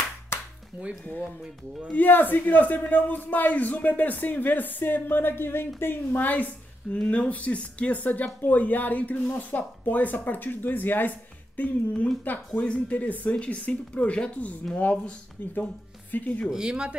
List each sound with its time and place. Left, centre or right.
1.9 s a man's voice: left
6.9 s a man's voice: left
15.5 s a woman's voice: left
16.4 s speech: centre